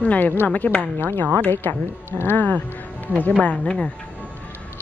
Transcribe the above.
Cái này cũng là mấy cái bàn nhỏ nhỏ để cạnh. À, này cái bàn nữa nè.